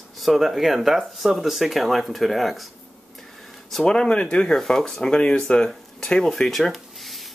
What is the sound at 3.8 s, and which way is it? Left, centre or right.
Speech, centre.